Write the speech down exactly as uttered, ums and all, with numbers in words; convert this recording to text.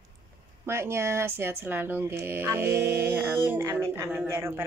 Maknya sehat selalu nggih. Amin, amin, amin ya rabbal.